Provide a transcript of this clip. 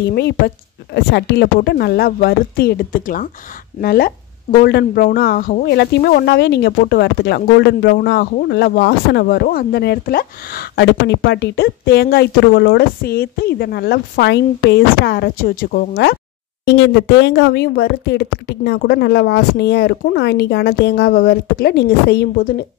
இப்போ சட்டியில் போட்டு நல்லா வறுத்து எடுத்துக்கலாம். நல்லா கோல்டன் ப்ரௌனாக ஆகவும் எல்லாத்தையுமே ஒன்றாவே நீங்கள் போட்டு வறுத்துக்கலாம். கோல்டன் ப்ரௌனாக ஆகவும் நல்லா வாசனை வரும். அந்த நேரத்தில் அடுப்பை நிப்பாட்டிட்டு தேங்காய் துருவலோடு சேர்த்து இதை நல்லா ஃபைன் பேஸ்ட்டாக அரைச்சி வச்சுக்கோங்க. நீங்கள் இந்த தேங்காவையும் வறுத்து எடுத்துக்கிட்டிங்கன்னா கூட நல்லா வாசனையாக இருக்கும். நான் இன்றைக்கி ஆனால் தேங்காவை வறுத்துக்கல. நீங்கள் செய்யும்போது